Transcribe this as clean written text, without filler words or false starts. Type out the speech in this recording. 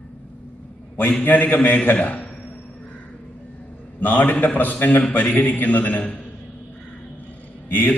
വൈജ്ഞാനിക മേഖല നാടിന്റെ പ്രശ്നങ്ങൾ പരിഹരിക്കുന്നതിന് ഏത്